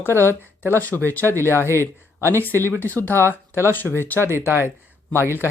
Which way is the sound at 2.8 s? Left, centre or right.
Left.